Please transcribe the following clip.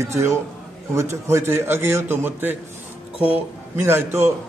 を褒めてあげようと思って、こう見ないと。